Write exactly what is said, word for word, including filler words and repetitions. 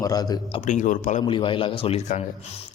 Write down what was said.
வராது அப்படிங்கிற ஒரு பழமொழி வாயிலாக சொல்லியிருக்காங்க.